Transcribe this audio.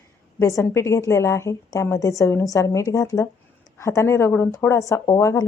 बेसन पीठ घेतलेलं आहे, त्यामध्ये चवीनुसार मीठ घातलं, हाताने रगडून थोडासा ओवा घालून.